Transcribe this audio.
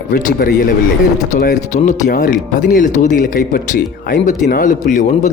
வெற்றி பெற இயலவில்லை. 1996இல் 17 தொகுதிகளை கைப்பற்றி 54.9